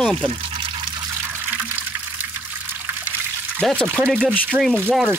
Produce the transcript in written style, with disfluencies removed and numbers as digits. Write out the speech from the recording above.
Pumping. That's a pretty good stream of water.